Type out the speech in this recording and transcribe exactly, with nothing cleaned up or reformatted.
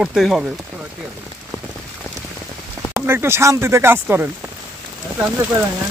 করতেই হবে। আপনি একটু শান্তিতে কাজ করেন।